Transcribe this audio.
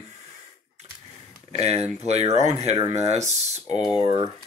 And play your own hit or miss, or